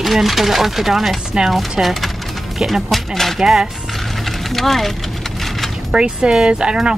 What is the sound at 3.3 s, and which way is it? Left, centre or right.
Speech, centre.